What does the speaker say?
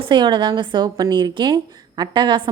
தோசையோட தாங்க சர்வ் பண்ணியிருக்கேன். அட்டகாசம்.